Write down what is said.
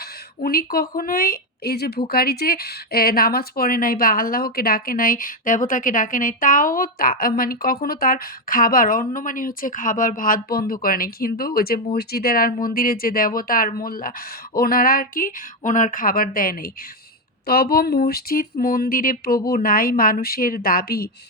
উনি কখনোই এই যে ভুখারী যে নামাজ পড়ে নাই বা আল্লাহকে ডাকে নাই, দেবতাকে ডাকে নাই, তাও মানে কখনো তার খাবার অন্ন মানে হচ্ছে খাবার ভাত বন্ধ করে নাই। কিন্তু ওই যে মসজিদের আর মন্দিরের যে দেবতা আর মোল্লা ওনারা আর কি ওনার খাবার দেয় নাই। তব মসজিদ মন্দিরে প্রভু নাই মানুষের দাবি।